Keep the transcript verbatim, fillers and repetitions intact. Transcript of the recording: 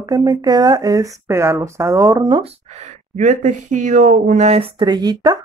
Lo que me queda es pegar los adornos. Yo he tejido una estrellita.